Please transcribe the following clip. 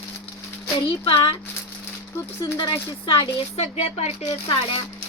तर ही पहा, खूप सुंदर अशी साडी आहे. सगळ्या पार्टीवेअर साड्या.